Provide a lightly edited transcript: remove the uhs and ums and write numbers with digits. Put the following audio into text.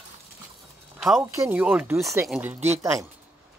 How can you all do sex in the daytime?